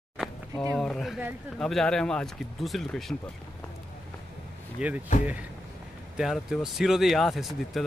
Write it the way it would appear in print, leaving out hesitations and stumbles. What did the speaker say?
और अब जा रहे हैं हम आज की दूसरी लोकेशन पर। ये देखिए, तैयार होते हुए सिरो दी हाथ ऐसे दित्ते।